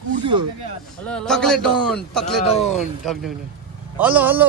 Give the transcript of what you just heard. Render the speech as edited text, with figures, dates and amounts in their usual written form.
Takle don, Takle don, hello hello.